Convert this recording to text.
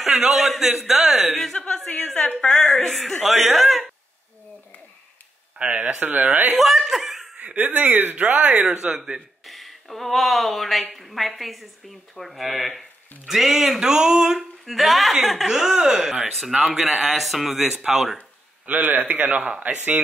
don't know what this does. You're supposed to use that first. Oh yeah? All right, that's a little, right? What? This thing is dried or something. Whoa, my face is being tortured. All right. Damn, dude. You're looking good. All right, so now I'm going to add some of this powder. Look, look, I think I know how. I seen